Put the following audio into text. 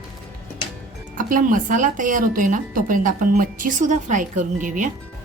आपला मसाला तयार होतोय ना, तोपर्यंत आपण मच्छीसुद्धा फ्राय करून घेऊया.